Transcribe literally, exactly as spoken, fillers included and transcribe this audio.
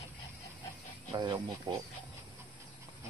Ayaw mo po.